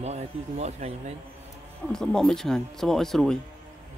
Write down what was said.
មកឲ្យទីមកឆ្ងាញ់ហ្នឹង អត់សបកមិនឆ្ងាញ់សបកឲ្យស្រួយ។